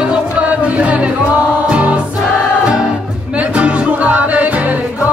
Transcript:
On peut dire élégance, mais toujours avec élégance.